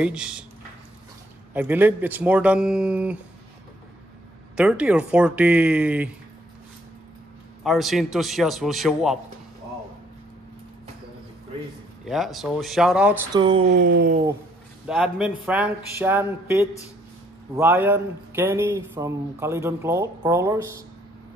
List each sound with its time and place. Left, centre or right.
0.0 s a man's voice: centre
1.5 s a man's voice: centre
4.6 s a man's voice: centre
7.6 s a man's voice: centre
12.0 s a man's voice: centre
13.8 s speech: right
14.9 s a man's voice: centre